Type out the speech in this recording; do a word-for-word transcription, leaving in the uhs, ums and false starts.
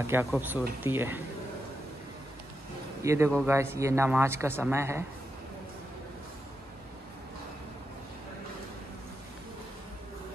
क्या खूबसूरती है। ये देखो गाइस, ये नमाज का समय है।